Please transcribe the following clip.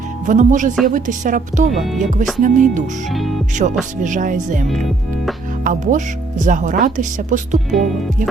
Воно може з'явитися раптово, як весняний душ, що освіжає землю, або ж загоратися поступово, як